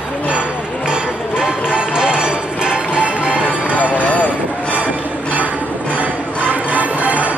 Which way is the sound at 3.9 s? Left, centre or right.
Left.